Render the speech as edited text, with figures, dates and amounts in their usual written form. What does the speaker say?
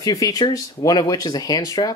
A few features, one of which is a hand strap.